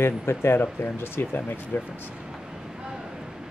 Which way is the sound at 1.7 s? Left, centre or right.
Left.